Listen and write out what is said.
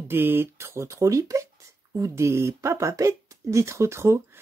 Des trotro-lipettes ou des papapettes, des trotro.